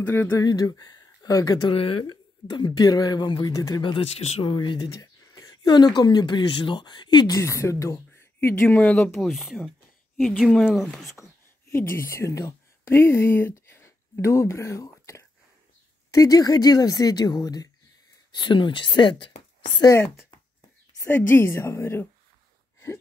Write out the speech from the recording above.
Это видео, которое там первое вам выйдет, ребяточки, что вы увидите. И она ко мне пришла. Иди сюда. Иди, моя лапуся. Иди, моя лапушка. Иди сюда. Привет. Доброе утро. Ты где ходила все эти годы? Всю ночь. Сет, Сет. Садись, говорю.